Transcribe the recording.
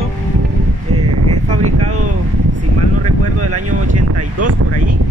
Es fabricado, si mal no recuerdo, del año 82 por ahí.